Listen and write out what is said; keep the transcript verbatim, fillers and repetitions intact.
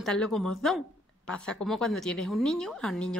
Contarlo como son. Pasa como cuando tienes un niño, a un niño.